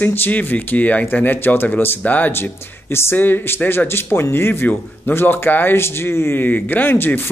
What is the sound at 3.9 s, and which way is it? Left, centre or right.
Speech, left.